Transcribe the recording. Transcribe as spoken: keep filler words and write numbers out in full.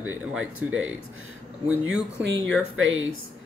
It in like two days. When you clean your face,